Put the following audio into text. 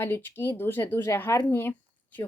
Малючки дуже-дуже гарні.